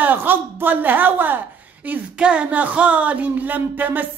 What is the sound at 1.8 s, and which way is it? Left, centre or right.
Speech, centre.